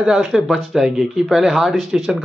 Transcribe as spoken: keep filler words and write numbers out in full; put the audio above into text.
जाल से बच जाएंगे कि पहले हार्ड स्टेशन।